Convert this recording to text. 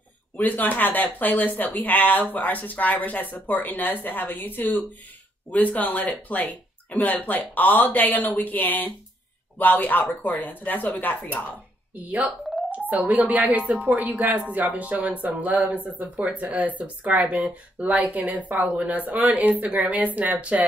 We're just gonna have that playlist that we have with our subscribers that's supporting us that have a YouTube. We're just gonna let it play. And we let it play all day on the weekend while we out recording. So that's what we got for y'all. Yup. So we're gonna be out here supporting you guys because y'all been showing some love and some support to us, subscribing, liking, and following us on Instagram and Snapchat.